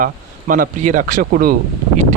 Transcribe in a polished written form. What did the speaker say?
మన ప్రియ రక్షకుడు ఇట్టి.